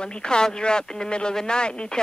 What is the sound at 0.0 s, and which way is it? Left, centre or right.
Speech, left.